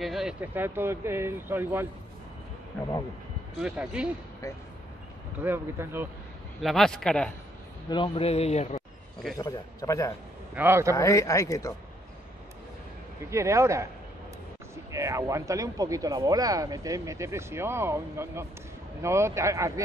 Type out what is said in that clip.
Este está todo el sol igual. No, vamos. ¿Tú estás aquí? Sí. Entonces quitando la máscara del hombre de hierro. Echa para allá, echa para allá. No, estamos... Ahí, ahí quieto. ¿Qué quiere ahora? Sí, aguántale un poquito la bola, mete presión, no.